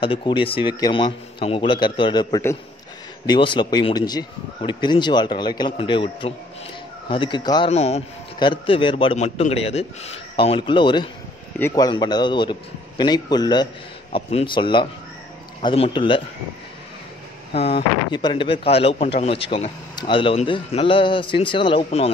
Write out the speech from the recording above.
அது கூடிய சீக்கிரமாக அவங்களுக்குள்ள கருத்து வேறுபாடு டிவோர்ஸில் போய் முடிஞ்சு அப்படி பிரிஞ்சு வாழ்கிற அளவுக்கெல்லாம் கொண்டு போய் விட்டுரும். அதுக்கு காரணம் கருத்து வேறுபாடு மட்டும் கிடையாது, அவங்களுக்குள்ள ஒரு ஈக்குவாலன் பாண்ட், அதாவது ஒரு பிணைப்பு இல்லை அப்படின்னு சொல்லலாம். அது மட்டும் இல்லை, இப்போ ரெண்டு பேர் லவ் பண்ணுறாங்கன்னு வச்சுக்கோங்க. அதில் வந்து நல்லா சின்சியராக லவ் பண்ணுவாங்க.